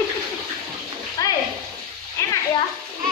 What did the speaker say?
Hei, enak ya?